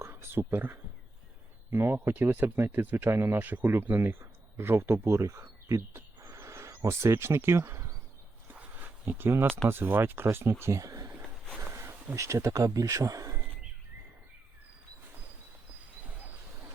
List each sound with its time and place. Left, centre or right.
0.0 s speech: right
6.1 s a sound: right
8.5 s a sound: right
9.6 s speech: right
11.7 s bee: right
12.1 s speech: right